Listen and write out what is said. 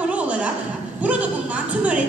Olarak burada bulunan tüm öğretmenler.